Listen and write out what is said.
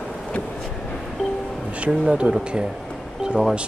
실내도 이렇게 들어갈 수.